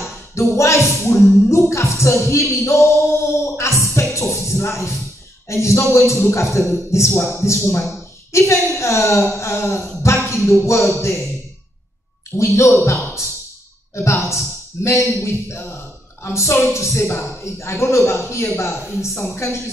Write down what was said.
The wife will look after him in all aspects of his life, and he's not going to look after this woman. Even back in the world there, we know about men with, I'm sorry to say, but I don't know about here, but in some countries.